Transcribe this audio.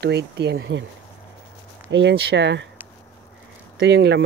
Wait, yan. Ayan siya. Ito yung laman.